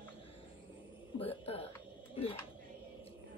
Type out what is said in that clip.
But, yeah.